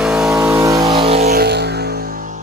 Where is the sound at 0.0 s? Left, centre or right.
Centre.